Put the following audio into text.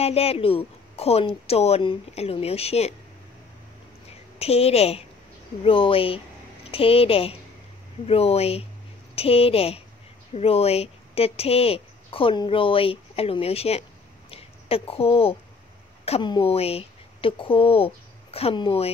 တဲ့လူ คนจน အဲ့လိုမျိုးရှင့်။ ဌေးတယ် รวย ဌေးတယ် รวย ဌေးတယ် รวย သူဌေး คนรวย အဲ့လိုမျိုးရှင့်။ သူခိုး ขโมย သူခိုး ขโมย။